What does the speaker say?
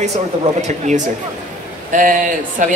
Or the Robotech music? Sabiendo.